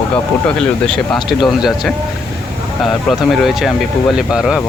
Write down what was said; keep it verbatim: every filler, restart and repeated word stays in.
পটুয়াখালীর উদ্দেশ্যে পাঁচটি লঞ্চ যাচ্ছে। প্রথমে রয়েছে এমবি পূবালী বারো এবং।